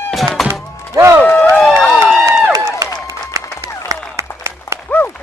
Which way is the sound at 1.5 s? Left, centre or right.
Centre.